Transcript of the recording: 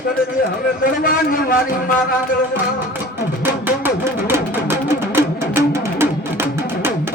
કરજે હવે લડવાની મારી મારા દળમાં.